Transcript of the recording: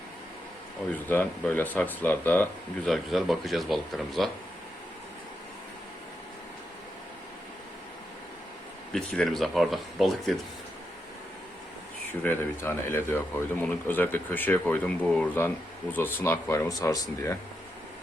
O yüzden böyle saksılarda güzel güzel bakacağız balıklarımıza. Bitkilerimize pardon. Balık dedim. Şuraya da bir tane Elodea koydum. Onu özellikle köşeye koydum. Buradan uzasın, akvaryumu sarsın diye.